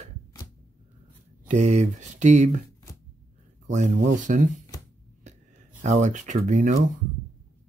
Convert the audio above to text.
Dave Stieb, Glenn Wilson, Alex Trevino,